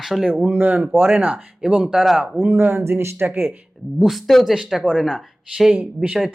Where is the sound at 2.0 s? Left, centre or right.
Centre.